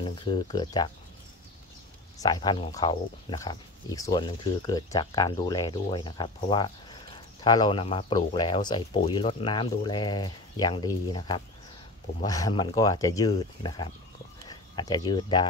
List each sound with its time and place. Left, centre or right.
0.0 s speech: centre
2.1 s speech: centre